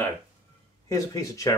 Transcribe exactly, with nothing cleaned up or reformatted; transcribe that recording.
Now, here's a piece of cherry.